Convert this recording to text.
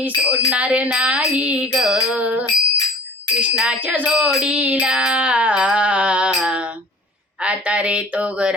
सोडणार नाही ग कृष्णाच्या जोडीला. आता रे तो ग.